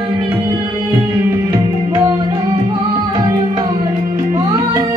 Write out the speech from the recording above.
বন।